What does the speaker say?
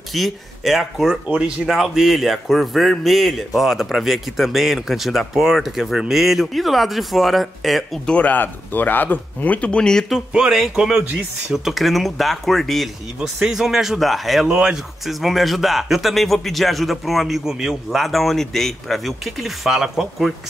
Aqui é a cor original dele, é a cor vermelha. Ó, dá pra ver aqui também no cantinho da porta que é vermelho. E do lado de fora é o dourado. Dourado, muito bonito. Porém, como eu disse, eu tô querendo mudar a cor dele. E vocês vão me ajudar, é lógico que vocês vão me ajudar. Eu também vou pedir ajuda pra um amigo meu lá da Oniday pra ver o que que ele fala, qual cor que